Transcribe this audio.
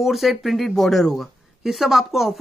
4 side printed border होगा। ये सब आपको ऑफर।